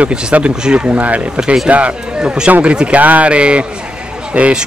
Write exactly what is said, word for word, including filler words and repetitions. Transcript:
Che c'è stato in Consiglio Comunale, per carità, sì. Lo possiamo criticare, eh,